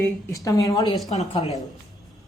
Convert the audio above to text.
ఇష్టమైన వాళ్ళు వేసుకోనక్కర్లేదు.